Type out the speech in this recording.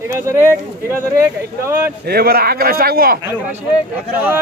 1001, 1001, 51. हे बरं, 1100 टाकू. 1101, 51.